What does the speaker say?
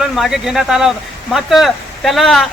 मागे घेण्यात आला होता. मात्र त्याला